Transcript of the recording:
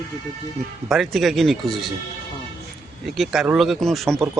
বাড়ির থেকে কি নিখোঁজ হয়েছে? হ্যাঁ। এ কি কারোর লগে কোনো সম্পর্ক?